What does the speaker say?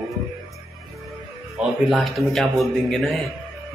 और फिर लास्ट में क्या बोल देंगे ना।